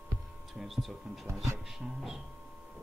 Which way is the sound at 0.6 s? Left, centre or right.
Centre.